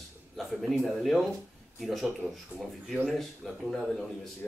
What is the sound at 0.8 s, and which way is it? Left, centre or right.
Mantra, centre.